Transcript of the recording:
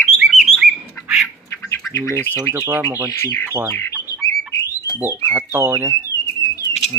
Lên sống cho các bác một con chim thoàn, bộ khá to nhé.